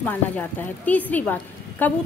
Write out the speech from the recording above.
माना जाता है। तीसरी बात, कबूतर।